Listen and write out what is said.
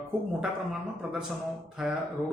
ખૂબ મોટા પ્રમાણમાં પ્રદર્શનો થયા રોડ.